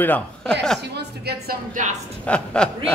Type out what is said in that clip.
Now. Yes, he wants to get some dust.